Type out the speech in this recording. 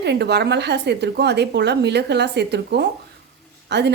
2 வரமிளகாய் சேர்த்துருக்கோம். அதே போல் மிளகெல்லாம் சேர்த்துருக்கோம். அது.